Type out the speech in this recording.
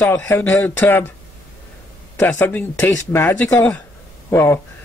Haven't heard the term that something tastes magical? Well,